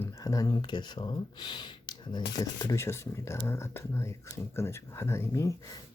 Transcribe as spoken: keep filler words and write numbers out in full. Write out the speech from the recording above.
하나님께서 하나님께서 들으셨습니다. 아트나 끊어지고 하나님이.